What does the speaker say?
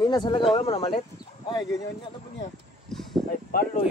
Ina sa lagaw, wala mo na malit. Ay, ganyan nga na po niya. Ay, palo.